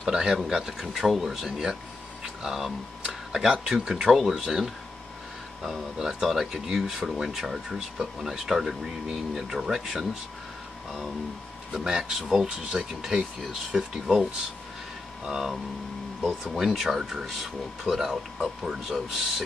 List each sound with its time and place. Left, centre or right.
0.0 s speech: centre
11.7 s speech: centre
15.2 s speech: centre